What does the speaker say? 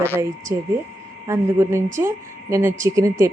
కదా ఇచ్చేది. అందు గురించి నేను చికెన్.